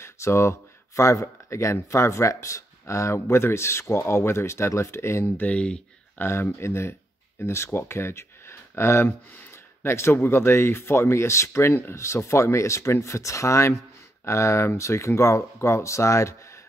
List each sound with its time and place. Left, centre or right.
0.0 s speech: left
5.2 s speech: left
6.1 s speech: left